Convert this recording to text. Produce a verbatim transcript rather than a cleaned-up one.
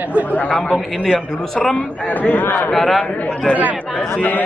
Kampung ini yang dulu serem, sekarang menjadi bersih.